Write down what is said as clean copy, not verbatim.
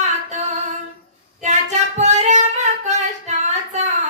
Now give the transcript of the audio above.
त्याच्या परम कष्टाचा.